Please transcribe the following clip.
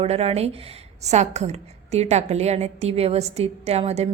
आणि साखर ती टाकली आणि ती व्यवस्थित त्यामध्ये.